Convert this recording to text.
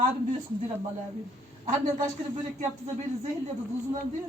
Abim biliyorsun direm bana abim. Annen kaç kere börek yaptı da beni zehirledi tuzundan diyor.